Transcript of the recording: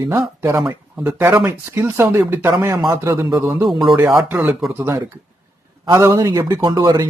திறமை. அந்த திறமை, ஸ்கில்ஸை வந்து எப்படி திறமையா மாத்துறதுன்றது வந்து உங்களுடைய ஆற்றலை பொறுத்து தான் இருக்கு. அதை வந்து நீங்க எப்படி கொண்டு வர்றீங்க.